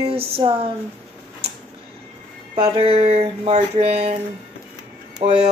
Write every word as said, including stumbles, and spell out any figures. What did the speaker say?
Use some butter, margarine, oil.